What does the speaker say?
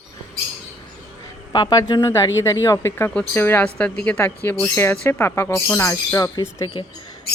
পাপার জন্য দাঁড়িয়ে দাঁড়িয়ে অপেক্ষা করছে, ওই রাস্তার দিকে তাকিয়ে বসে আছে, পাপা কখন আসবে অফিস থেকে।